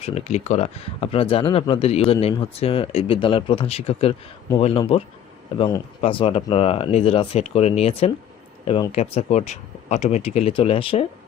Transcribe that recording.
অপশনে ক্লিক করা। আপনারা জানেন আপনাদের ইউজার নেম হচ্ছে বিদ্যালয়ের প্রধান শিক্ষকের মোবাইল নম্বর এবং পাসওয়ার্ড আপনারা নিজেরা সেট করে নিয়েছেন এবং captcha code automatically চলে আসে।